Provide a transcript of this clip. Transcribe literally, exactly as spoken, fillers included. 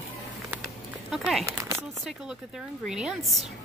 Okay, so let's take a look at their ingredients.